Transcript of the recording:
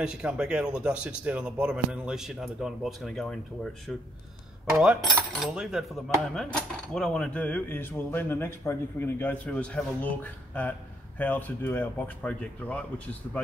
As you come back out, all the dust sits down on the bottom, and then at least you know the Dynabolt's going to go into where it should. All right, well, I'll leave that for the moment. What I want to do is, well, then the next project we're going to go through is have a look at how to do our box project, all right, which is the